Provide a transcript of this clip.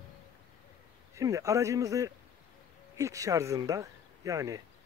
Şimdi aracımızı ilk şarjında, yani